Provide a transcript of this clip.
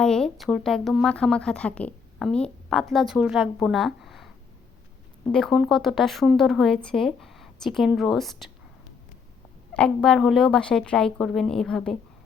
ঝোলটা একদম মাখা মাখা থাকে। আমি পাতলা ঝোল রাখবো না। দেখুন কতটা সুন্দর হয়েছে চিকেন রোস্ট। একবার হলেও বাসায় ট্রাই করবেন এভাবে।